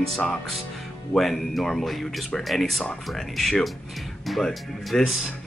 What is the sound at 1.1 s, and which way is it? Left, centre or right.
Speech, centre.